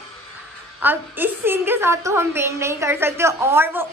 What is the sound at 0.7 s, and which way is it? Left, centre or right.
A woman's voice, centre.